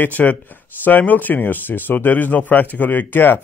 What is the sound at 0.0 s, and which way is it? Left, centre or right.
Speech, left.